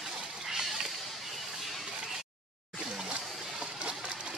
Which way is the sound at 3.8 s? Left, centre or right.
Right.